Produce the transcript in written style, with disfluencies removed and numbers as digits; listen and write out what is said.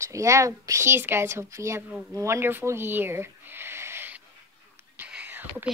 So yeah, peace, guys. Hope you have a wonderful year. Hope you